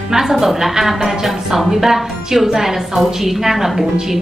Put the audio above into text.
Mã sản phẩm là A363, chiều dài là 69, ngang là 49.